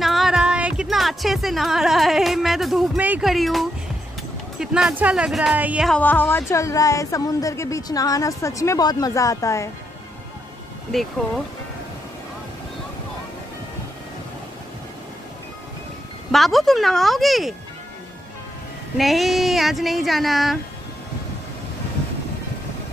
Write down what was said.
नहा रहा है, कितना अच्छे से नहा रहा है। मैं तो धूप में ही खड़ी हूँ। कितना अच्छा लग रहा है, ये हवा हवा चल रहा है, समुंदर के बीच नहाना सच में बहुत मजा आता है। देखो बाबू, तुम नहाओगे? नहीं, आज नहीं जाना।